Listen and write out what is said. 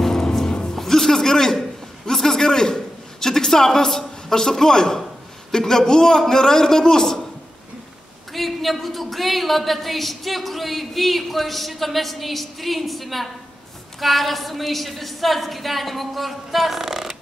Viskas gerai, viskas gerai. Čia tik sapnas, aš sapnuoju. Taip nebuvo, nėra ir nebus. Kaip nebūtų gaila, bet tai iš tikro įvyko ir šito mes neištrinsime. Karas sumaišė visas gyvenimo kortas.